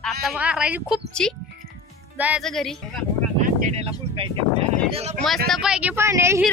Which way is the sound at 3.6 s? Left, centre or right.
Right.